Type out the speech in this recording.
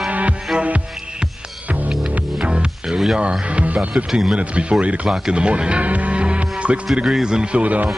Here we are, about 15 minutes before 8 o'clock in the morning. 60 degrees in Philadelphia.